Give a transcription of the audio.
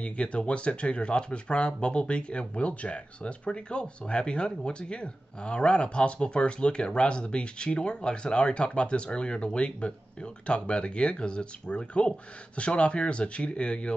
You get the one-step changers Optimus Prime, Bumblebee, and Wheeljack. So that's pretty cool. So happy hunting once again. All right, a possible first look at Rise of the Beast Cheetor. Like I said, I already talked about this earlier in the week, but we'll talk about it again because it's really cool. So showing off here is a Cheetor,